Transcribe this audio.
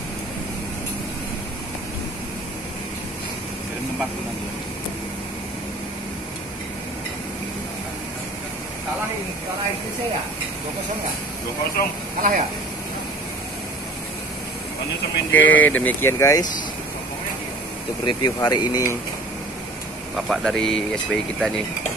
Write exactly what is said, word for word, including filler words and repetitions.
Kirim tempatku nanti. Kalah ini, kalah S T C ya? dua kosong ya? dua kosong. Kalah ya? Oke, demikian guys untuk review hari ini Bapak dari S B I kita nih.